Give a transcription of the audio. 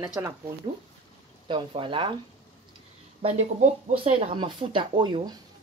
Natya na pondu. Donc voilà, bandeko, bosalelaka mafuta oyo.